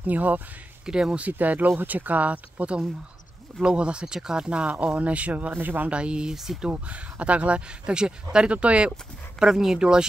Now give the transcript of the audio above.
Kde musíte dlouho čekat, potom dlouho zase čekat, než vám dají situ a takhle. Takže tady toto je první důležité.